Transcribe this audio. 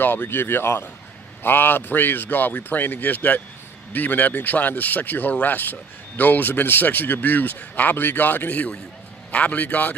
God, we give you honor. I praise God. We praying against that demon that been trying to sexually harass her. Those who have been sexually abused. I believe God can heal you. I believe God